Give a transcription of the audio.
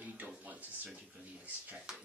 You don't want to surgically extract it.